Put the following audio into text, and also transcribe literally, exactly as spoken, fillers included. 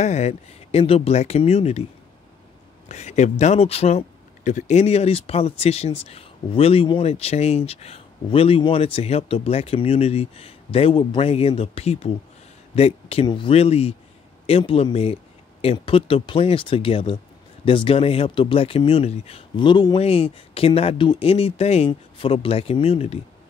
In the black community. If Donald Trump, if any of these politicians really wanted change, really wanted to help the black community, they would bring in the people that can really implement and put the plans together that's gonna help the black community. Lil Wayne cannot do anything for the black community.